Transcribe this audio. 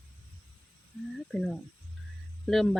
พี่น้อง เริ่ม